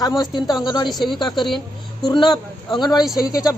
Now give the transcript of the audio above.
काम असतील तर अंगणवाडी सेविका करीन. पूर्ण अंगणवाडी सेविकेच्या.